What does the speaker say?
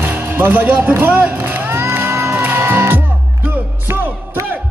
Mazaga, t'es prêt? 3, 2, sautez!